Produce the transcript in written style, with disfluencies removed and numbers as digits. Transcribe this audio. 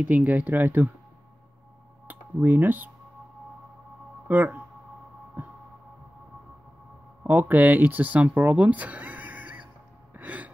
Think I try to Venus. Okay, it's some problems.